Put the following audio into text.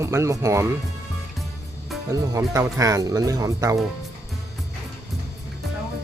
มันบ่หอม มันบ่หอมเตาถ่าน มันไม่หอมเตา